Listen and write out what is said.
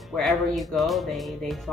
Wherever you go, they